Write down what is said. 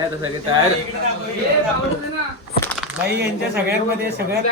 आता सगळे तयार. बाई, यांच्या सगळ्यांमध्ये सगळ्यात.